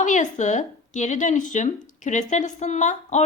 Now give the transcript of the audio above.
Av yasağı, geri dönüşüm, küresel ısınma,